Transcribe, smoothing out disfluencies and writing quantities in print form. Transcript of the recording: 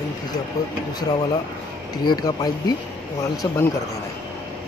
फिर से आपको दूसरा वाला 3/8 का पाइप भी वॉल से बंद कर देना है।